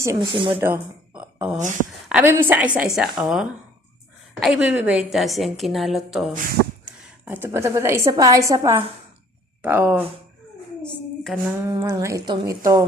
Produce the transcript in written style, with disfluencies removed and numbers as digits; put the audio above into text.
Simod oh. Oh. Ay, baby, isa, isa, isa, oh. Ay, baby, baby, tas yung kinalot oh. Ato pa, isa pa, isa pa. Pa, oh. Kanang mga itom-itom.